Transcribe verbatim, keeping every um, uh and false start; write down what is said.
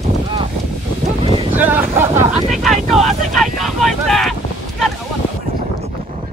汗かいと汗かいとこいつ。